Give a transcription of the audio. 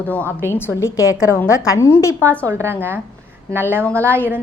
அப்படின்னு சொல்லி கேட்குறவங்க கண்டிப்பாக சொல்கிறேங்க, நல்லவங்களாக.